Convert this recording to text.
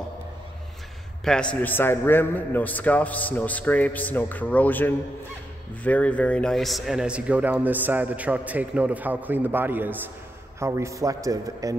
Passenger side rim, no scuffs, no scrapes, no corrosion. Very, very nice. And as you go down this side of the truck, take note of how clean the body is, how reflective and